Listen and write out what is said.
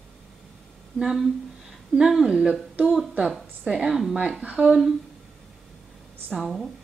5. Năng lực tu tập sẽ mạnh hơn. 6.